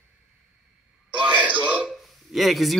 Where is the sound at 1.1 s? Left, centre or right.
Right.